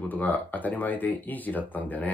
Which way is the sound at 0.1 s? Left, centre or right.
Left.